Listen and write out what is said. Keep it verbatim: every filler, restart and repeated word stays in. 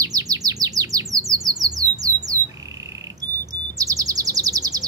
(no speech)